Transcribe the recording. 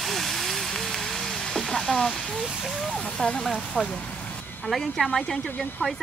ដាក់តមកទៅហ្នឹងមិនឲ្យផុយឥឡូវយើងចាំឲ្យជើងជ្រូកយើងផុយ។